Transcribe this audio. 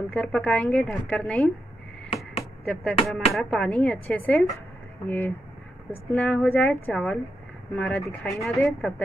कर पकाएंगे, ढककर नहीं, जब तक हमारा पानी अच्छे से ये खुश्क ना हो जाए, चावल हमारा दिखाई ना दे तब तक।